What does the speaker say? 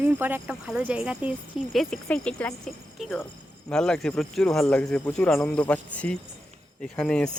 দিন পরে একটা ভালো জায়গাতে এসেছি, বেশ এক্সাইটেড লাগছে। কি গো? ভাল লাগছে, প্রচুর ভাল লাগছে, প্রচুর আনন্দ পাচ্ছি এখানে এসে।